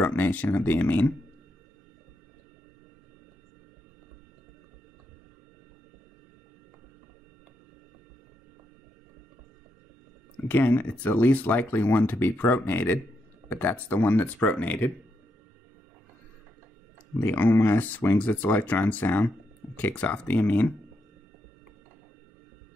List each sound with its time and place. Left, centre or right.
0.0 s speech: left
10.5 s speech: left
17.2 s speech: left